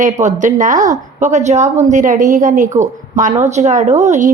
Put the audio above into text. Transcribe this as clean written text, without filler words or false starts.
రేపొద్దున్న ఒక జాబ్ ఉంది రెడీగా నీకు. మనోజ్ గాడు.